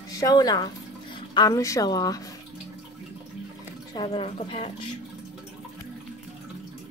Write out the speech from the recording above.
Showing off. I'm a show off. Should I have an aqua patch?